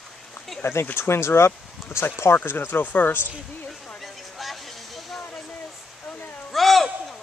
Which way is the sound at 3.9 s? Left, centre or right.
Centre.